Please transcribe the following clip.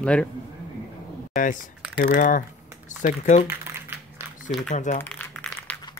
Later. Guys, here we are, second coat. See what it turns out.